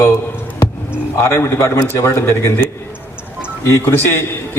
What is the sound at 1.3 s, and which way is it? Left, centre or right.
A man's voice, left.